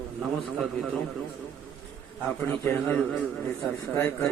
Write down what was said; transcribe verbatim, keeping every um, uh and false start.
નમસ્કાર મિત્રો, આપણી ચેનલને સબસ્ક્રાઈબ.